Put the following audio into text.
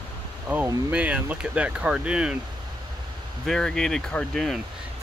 Oh man, look at that cardoon. Variegated cardoon.